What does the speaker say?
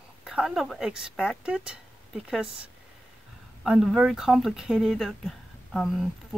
Kind of expected because on the very complicated.